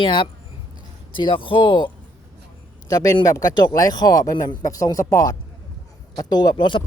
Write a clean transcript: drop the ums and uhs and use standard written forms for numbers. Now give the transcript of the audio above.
นี่ครับ Scirocco จะเป็นแบบกระจกไร้ขอบเป็นแบบทรงสปอร์ต ประตูแบบรถส